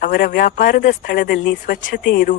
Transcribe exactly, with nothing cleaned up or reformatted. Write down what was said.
ಅವರ ವ್ಯಾಪಾರದ ಸ್ಥಳದಲ್ಲಿ ಸ್ವಚ್ಛತೆ ಇರು.